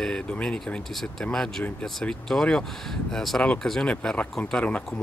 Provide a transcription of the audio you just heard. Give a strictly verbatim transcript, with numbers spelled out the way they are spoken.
Domenica ventisette maggio in Piazza Vittorio eh, sarà l'occasione per raccontare una comunità.